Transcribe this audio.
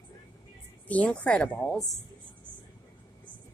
The Incredibles.